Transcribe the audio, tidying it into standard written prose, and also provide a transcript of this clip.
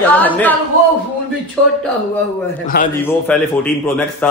आजकल वो फोन भी छोटा हुआ हुआ है। हाँ जी, वो पहले 14 प्रो मैक्स था।